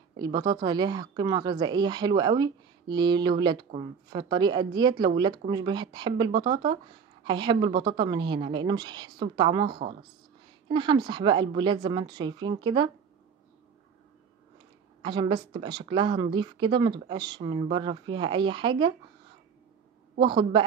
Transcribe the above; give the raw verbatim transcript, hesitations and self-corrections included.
البطاطا لها قيمة غذائية حلوة قوي لولادكم. فالطريقه ديت لو ولادكم مش بتحب البطاطا هيحبوا البطاطا من هنا، لأن مش هيحسوا بطعمها خالص. هنا همسح بقى البولات زي ما أنتم شايفين كده، عشان بس تبقى شكلها نظيف كده، ما تبقاش من بره فيها اي حاجة. واخد بقى.